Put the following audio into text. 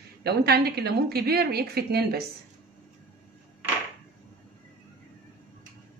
لو انت عندك الليمون كبير يكفي 2 بس.